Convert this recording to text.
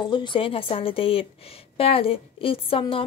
Hüseyn Həsənli deyib. Bəli, iltizamnamə.